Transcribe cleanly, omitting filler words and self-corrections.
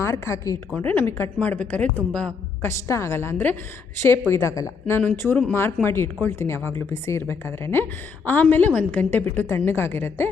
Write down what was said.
Mark ಹಾಕಿ ಇಟ್ಕೊಂಡ್ರೆ ನಮಗೆ cut ಮಾಡಬೇಕಾದ್ರೆ ತುಂಬ ಕಷ್ಟ ಆಗಲ್ಲ, ಅಂದರೆ ಶೇಪ್ ಇದಾಗಲ್ಲ. ನಾನೊಂಚೂರು ಮಾರ್ಕ್ ಮಾಡಿ ಇಟ್ಕೊಳ್ತೀನಿ ಯಾವಾಗಲೂ ಬಿಸಿ ಇರಬೇಕಾದ್ರೇ. ಆಮೇಲೆ 1 ಗಂಟೆ ಬಿಟ್ಟು ತಣ್ಣಗಾಗಿರುತ್ತೆ.